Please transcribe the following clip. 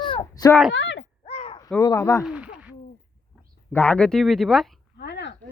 सोड. हो बाबा, गागती भीती पाय. हा ना.